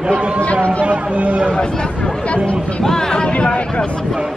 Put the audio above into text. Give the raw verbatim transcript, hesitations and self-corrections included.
Iată că am dat.